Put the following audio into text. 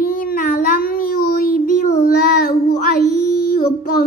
Lam yuridillahu.